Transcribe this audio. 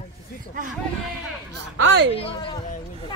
¡Ay!